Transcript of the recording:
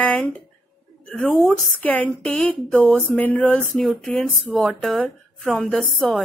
And roots can take those minerals, nutrients, water from the soil.